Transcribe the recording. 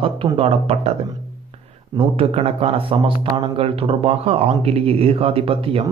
துண்டாடப்பட்டது. நூற்றுக்கணக்கான சமஸ்தானங்கள் தொடர்பாக ஆங்கிலேய ஏகாதிபத்தியம்.